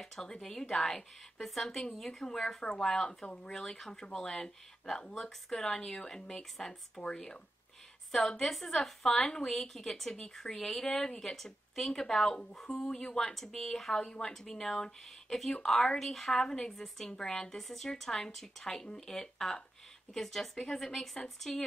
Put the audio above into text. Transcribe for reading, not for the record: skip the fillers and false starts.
Till the day you die, but something you can wear for a while and feel really comfortable in, that looks good on you and makes sense for you. So this is a fun week. You get to be creative. You get to think about who you want to be, how you want to be known. If you already have an existing brand, this is your time to tighten it up, because just because it makes sense to you